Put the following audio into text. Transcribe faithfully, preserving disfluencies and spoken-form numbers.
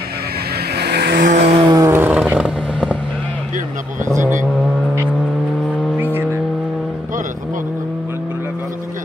Τι έμεινε από βενζίνη; Πήγαινε. Τώρα θα πάω το κάνω. Μπορεί να την προλάβει ο άλλος.